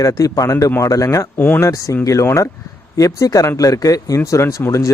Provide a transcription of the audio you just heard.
2012 மாடலுங்க. Owner single owner. FC கரண்ட்டில் இருக்குது. இன்சூரன்ஸ் முடிஞ்சு.